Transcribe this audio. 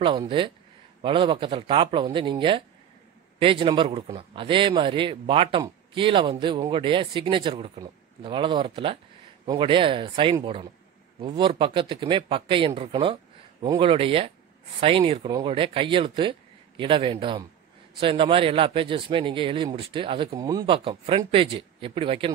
வந்து வலது பக்கத்தில் டாப்பில் வந்து நீங்கள் பேஜ் நம்பர் கொடுக்கணும். அதே மாதிரி பாட்டம் கீழே வந்து உங்களுடைய சிக்னேச்சர் கொடுக்கணும். இந்த வலது ஓரத்தில் உங்களுடைய சைன் போடணும். ஒவ்வொரு பக்கத்துக்குமே பக்க எண் இருக்கணும், உங்களுடைய சைன் இருக்கணும், உங்களுடைய கையெழுத்து இட வேண்டும். ஸோ இந்த மாதிரி எல்லா பேஜஸுமே நீங்கள் எழுதி முடிச்சுட்டு அதுக்கு முன்பக்கம் ஃப்ரண்ட் பேஜ் எப்படி வைக்கணும்.